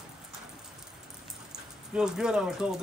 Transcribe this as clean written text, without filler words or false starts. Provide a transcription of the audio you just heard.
Feels good on a cold day.